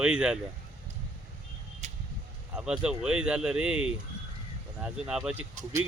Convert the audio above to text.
वय झालं, आबाचं वय झालं रे, पण अजून आबाची खुबी.